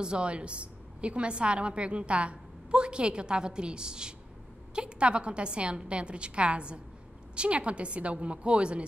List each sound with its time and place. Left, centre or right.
0.0 s a woman's voice: right